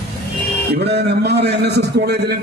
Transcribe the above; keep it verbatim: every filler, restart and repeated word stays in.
ഇവിടെ Nenmara N S S കോളേജിലും.